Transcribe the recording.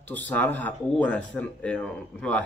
Tusaalaha ugu wanaagsan ee muxuu ah.